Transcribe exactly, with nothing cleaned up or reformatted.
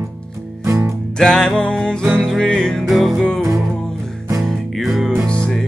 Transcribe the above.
Diamonds and rings of gold, you say.